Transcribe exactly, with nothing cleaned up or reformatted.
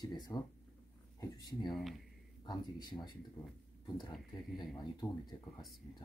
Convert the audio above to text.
집에서 해주시면 강직이 심하신 분들한테 굉장히 많이 도움이 될 것 같습니다.